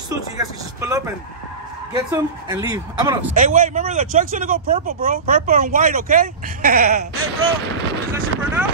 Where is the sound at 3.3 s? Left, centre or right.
Right.